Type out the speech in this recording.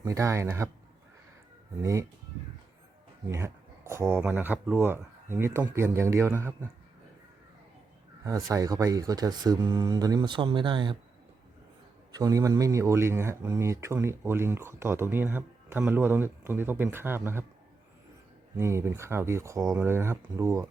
ไม่ได้นะครับ อันนี้ นี่ฮะคอมันนะครับรั่วอย่างนี้ต้องเปลี่ยนอย่างเดียวนะครับนะ ถ้าใส่เข้าไปอีกก็จะซึมตัวนี้มันซ่อมไม่ได้ครับ ช่วงนี้มันไม่มีโอลิงฮะมันมีช่วงนี้โอลิงต่อตรงนี้นะครับ ถ้ามันรั่วตรงนี้ตรงนี้ต้องเป็นคราบนะครับ นี่เป็นคราบที่คอมาเลยนะครับรั่ว